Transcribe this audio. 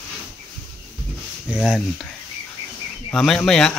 Ayan. Mamaya-maya.